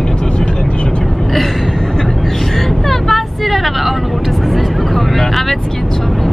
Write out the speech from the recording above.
Nicht so südländischer Typ. Da Basti, der hat aber auch ein rotes Gesicht bekommen. Na. Aber jetzt geht's schon wieder.